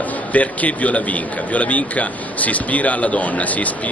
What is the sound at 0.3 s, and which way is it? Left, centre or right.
A man's voice, left.